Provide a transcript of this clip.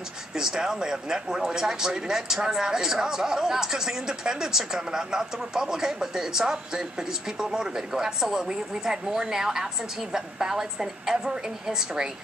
Is down. They have net. No, it's actually net turnout is up. No, it's because the independents are coming out, not the Republicans. Okay, but it's up because people are motivated. Go ahead. Absolutely. We've had more now absentee ballots than ever in history.